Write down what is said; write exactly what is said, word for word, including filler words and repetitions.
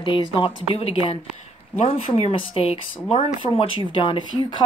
Days not to do it again. Learn from your mistakes. Learn from what you've done. If you cut